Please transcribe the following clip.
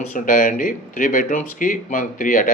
ఉంటాయండి. త్రీ బెడ్రూమ్స్కి మనకు three attach.